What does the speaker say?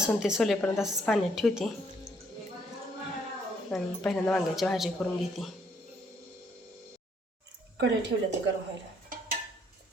लसूण ते सोलेपर्यंत असंच पाण्यात ठेवते आणि पहिल्यांदा वांग्याची भाजी करून घेते. कढई ठेवलं तर गरम व्हायला.